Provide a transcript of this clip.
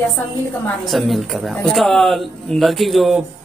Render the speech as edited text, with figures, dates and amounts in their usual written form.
सब मिल कर मार। सब मिल कर रहे हैं। उसका लड़की जो।